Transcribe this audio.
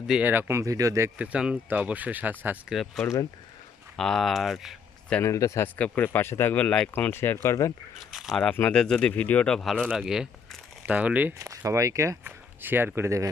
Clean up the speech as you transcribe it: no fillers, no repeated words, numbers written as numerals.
যদি এরকম ভিডিও দেখতে চান তো অবশ্যই সাবস্ক্রাইব করবেন, আর চ্যানেলটা সাবস্ক্রাইব করে পাশে থাকবেন, like comment share করবেন। আর আপনাদের যদি ভিডিওটা ভালো লাগে তাহলে সবাইকে শেয়ার করে দেবেন।